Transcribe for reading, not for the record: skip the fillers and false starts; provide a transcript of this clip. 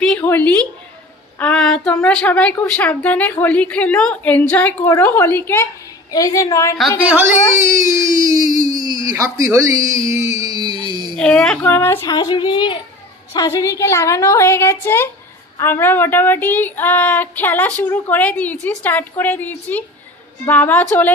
Happy Holi. তোমরা সবাই খুব সাবধানে হোলি খেলো, এনজয় করো হোলিকে। এই যে নয়নকে হ্যাপি হোলি, হ্যাপি হোলি। এরকম আমার শাশুড়িকে লাগানো হয়ে গেছে। আমরা মোটামুটি খেলা শুরু করে দিয়েছি, স্টার্ট করে দিয়েছি। বাবা চলে।